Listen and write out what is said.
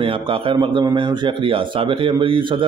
में आपका खैर मकदम है। मैं हूं शेख रियाज। साबिक़ अमरीकी सदर।